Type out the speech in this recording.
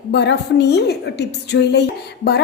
બરફની ટિપ્સ જોઈ લઈએ. બરફ.